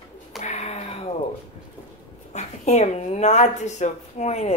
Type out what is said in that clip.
Wow. I am not disappointed.